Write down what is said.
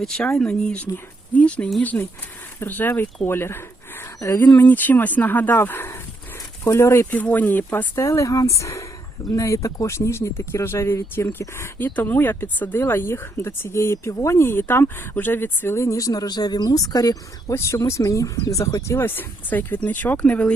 Надзвичайно ніжні, ніжний, ніжний рожевий колір. Він мені чимось нагадав кольори півонії Пастелеганс. В неї також ніжні такі рожеві відтінки. І тому я підсадила їх до цієї півонії, і там вже відцвіли ніжно-рожеві мускарі. Ось чомусь мені захотілося цей квітничок невеличкий.